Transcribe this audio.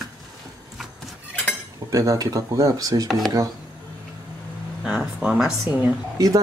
Vou pegar aqui com a colher pra vocês verem, ó. Ah, ficou uma massinha. E